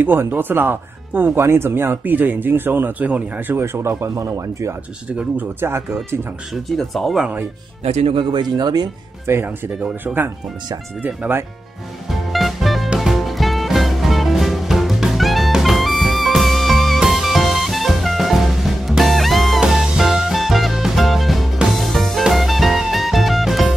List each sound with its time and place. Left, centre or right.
0.0 s speech: right
5.4 s speech: right
6.5 s speech: centre
8.4 s speech: right
9.2 s speech: right
12.1 s music: centre